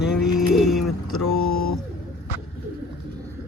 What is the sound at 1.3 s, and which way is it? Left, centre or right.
Speech, left.